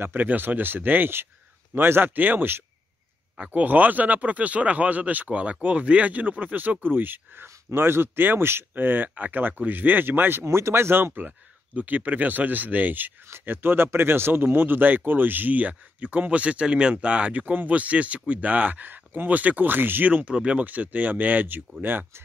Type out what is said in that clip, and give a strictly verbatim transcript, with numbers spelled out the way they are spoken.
Da prevenção de acidente, nós a temos a cor rosa na professora Rosa da escola, a cor verde no professor Cruz. Nós o temos, é, aquela cruz verde, mas muito mais ampla do que prevenção de acidente. É toda a prevenção do mundo da ecologia, de como você se alimentar, de como você se cuidar, como você corrigir um problema que você tenha médico, né?